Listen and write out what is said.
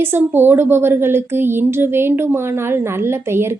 வேஷம் போடுபவர்களுக்கு இன்று வேண்டுமானால் நல்ல பெயர்.